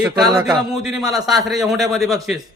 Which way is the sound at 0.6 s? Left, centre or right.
Centre.